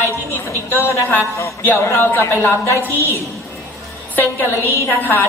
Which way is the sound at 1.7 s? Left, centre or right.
Left.